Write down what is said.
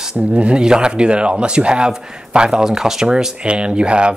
You don't have to do that at all unless you have 5,000 customers and you have